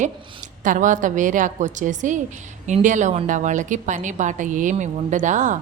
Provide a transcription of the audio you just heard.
తర్వాత వేరే అక్క వచ్చేసి ఇండియాలో ఉండే వాళ్ళకి పని బాట ఏమి ఉండదా?